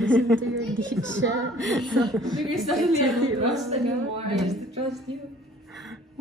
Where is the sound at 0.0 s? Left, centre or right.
Centre.